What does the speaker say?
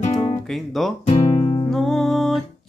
Ok, do. Noche.